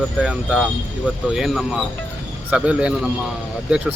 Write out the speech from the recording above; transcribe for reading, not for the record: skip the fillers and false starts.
ಅಂತ ಇವತ್ತು ಏನು ನಮ್ಮ ಸಭೆಯಲ್ಲಿ ಏನು ನಮ್ಮ ಅಧ್ಯಕ್ಷರು.